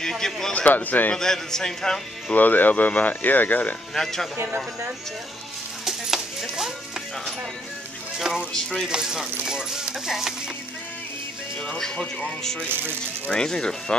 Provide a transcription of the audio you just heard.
You get below the It's about the same. Above the head at the same time. Below the elbow, behind. Yeah, I got it. And now try the whole arm. Up and down. Yeah. This one? Uh-uh. You gotta hold it straight or it's not gonna work. Okay. You gotta hold your arm straight and rigid. Man, these things are fun.